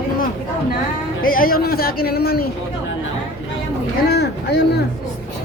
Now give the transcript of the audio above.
Mo. Ikaw na. Eh, ayaw na nga sa akin na naman eh. Ikaw na. Kaya mo yan. Yan na, ayaw na.